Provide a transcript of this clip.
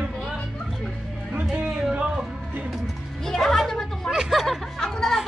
Blue team, go! Iyahan naman itong marker. Ako na lang.